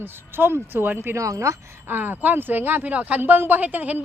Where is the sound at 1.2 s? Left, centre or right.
Right.